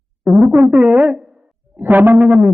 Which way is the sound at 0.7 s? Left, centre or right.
Right.